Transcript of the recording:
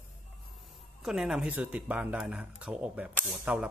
ก็แนะนำให้ซื้อติดบ้านได้นะฮะเขาออกแบบหัวเต้ารับ